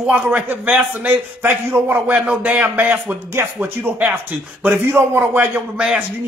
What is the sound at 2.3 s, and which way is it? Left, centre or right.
A man's voice, right.